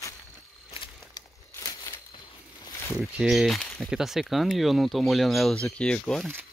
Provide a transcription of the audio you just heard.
Porque aqui tá secando e eu não tô molhando elas aqui agora.